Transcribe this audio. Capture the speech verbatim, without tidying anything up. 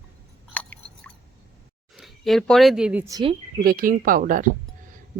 এরপরে দিয়ে দিচ্ছি বেকিং পাউডার।